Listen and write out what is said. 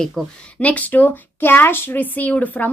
Next, cash received from.